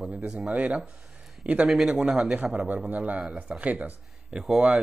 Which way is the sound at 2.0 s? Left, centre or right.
Centre.